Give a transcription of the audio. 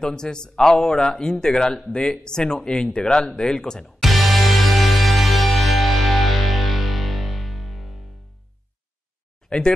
Entonces, ahora integral de seno e integral del coseno. La integral